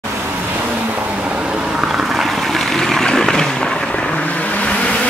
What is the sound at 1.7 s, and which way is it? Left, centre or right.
Vehicle, centre.